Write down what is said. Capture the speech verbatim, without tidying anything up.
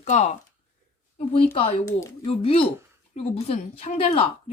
그러니까 이거 보니까 요거 요 뮤 그리고 무슨 샹델라.